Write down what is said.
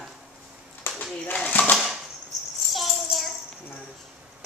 Cái gì đây? Nào.